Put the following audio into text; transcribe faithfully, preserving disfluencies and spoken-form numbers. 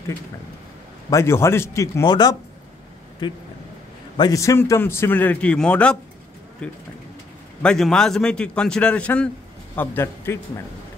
Treatment, by the holistic mode of treatment, by the symptom similarity mode of treatment, by the miasmatic consideration of the treatment.